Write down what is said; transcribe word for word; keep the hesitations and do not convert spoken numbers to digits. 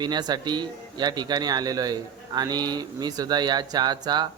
पिण्यासाठी या ठिकाणी आलेलो आहे आणि मी सुद्धा या चहाचा.